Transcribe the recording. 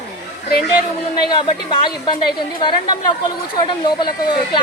రెండే రూములు ఉన్నాయి కాబట్టి బాగా ఇబ్బంది అవుతుంది. వరండంలో ఒక్కరు కూర్చోవడం, లోపల.